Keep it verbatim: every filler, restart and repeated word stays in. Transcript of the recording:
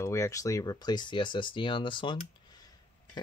We actually replaced the S S D on this one.